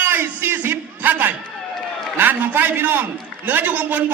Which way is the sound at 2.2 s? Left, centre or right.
Right.